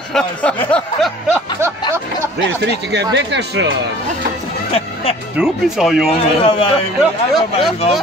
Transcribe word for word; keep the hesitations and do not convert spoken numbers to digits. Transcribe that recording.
Das ist richtiger Bäcker schon. Du bist auch Junge. Einfach mal, einfach mal drauf.